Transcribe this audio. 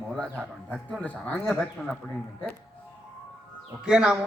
మూలాధారం. భక్తి ఉన్న అనన్య భక్తి ఉన్నప్పుడు ఏంటంటే ఒకే నామం.